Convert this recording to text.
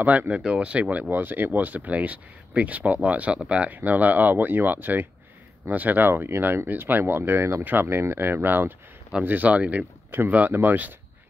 I've opened the door, see what it was. It was the police. Big spotlights up the back. And they were like, oh, what are you up to? And I said, oh, you know, explain what I'm doing. I'm travelling round. I'm deciding to convert the most